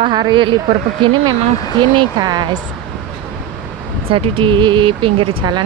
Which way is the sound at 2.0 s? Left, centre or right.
Right.